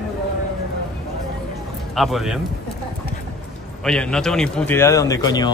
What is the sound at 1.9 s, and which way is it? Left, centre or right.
Speech, centre.